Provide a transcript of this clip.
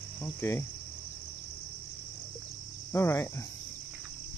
Okay. Alright.